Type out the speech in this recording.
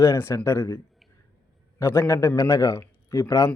Centre ఇది. గతం కంటే మిన్నగా ఈ ప్రాంతం.